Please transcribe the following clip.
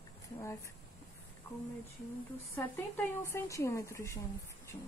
Ficou medindo 71 centímetros, gente.